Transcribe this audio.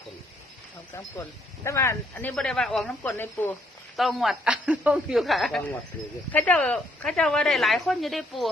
ออกน้ำกลนแต่ว่าอันนี้บ่ได้ว่าออกน้ำกลนในปูต้องงวด ลงอยู่ค่ะ ต้องงวดถืออยู่ เขาเจ้าว่าได้หลายคนอยู่ได้ปู